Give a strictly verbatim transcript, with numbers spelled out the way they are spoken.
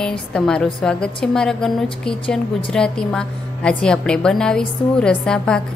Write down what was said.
Friends, તમારું સ્વાગત છે મારા ઘરનું જ કિચન ગુજરાતીમાં. આજે આપણે બનાવીશું રસા ભાખરી.